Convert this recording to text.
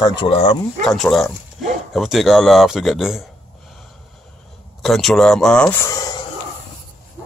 Control arm. I have to take all off to get the control arm off.